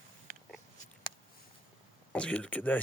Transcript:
Скільки?